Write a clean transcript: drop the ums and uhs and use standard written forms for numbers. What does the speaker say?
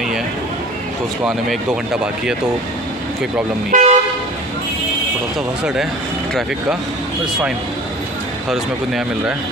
नहीं है, तो उसको आने में 1-2 घंटा बाकी है, तो कोई प्रॉब्लम नहीं है। थोड़ा सा भसड़ है ट्रैफिक का, but it's fine, हर उसमें कुछ नया मिल रहा है।